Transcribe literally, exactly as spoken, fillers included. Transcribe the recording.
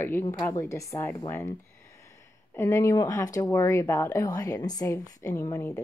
You can probably decide when. And then you won't have to worry about, oh, I didn't save any money this.